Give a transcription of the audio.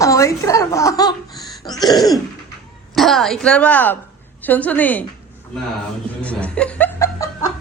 ও ইকরার বাপ, হ্যাঁ ইকরার বাপ, শুনছো নি? না, আমি শুনি না।